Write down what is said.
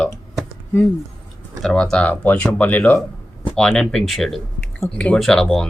తర్వాత పోచంపల్లిలో onion pink shade, ఇది కూడా చాలా బాగుంది.